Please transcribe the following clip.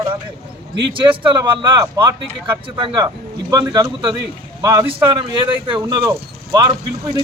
నీ చేష్టల వల్ల పార్టీకి ఖచ్చితంగా ఇబ్బంది కలుగుతుంది. మా అధిష్టానం ఏదైతే ఉన్నదో వారు పిలుపుని.